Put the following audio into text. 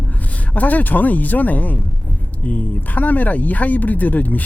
사실 저는 이전에 이 파나메라 E 하이브리드를 이미